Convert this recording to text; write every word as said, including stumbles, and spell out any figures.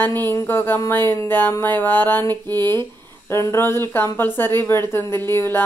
కానీ ఇంకొక అమ్మాయి ఉంది, ఆ అమ్మాయి వారానికి రెండు రోజులు కంపల్సరీ పెడుతుంది లీవులు.